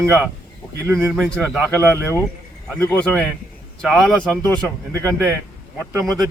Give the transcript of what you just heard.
ఒక ఇల్లు నిర్మించిన దాఖలాలు లేవు. అందుకోసమే చాలా సంతోషం. ఎందుకంటే మొట్టమొదటి.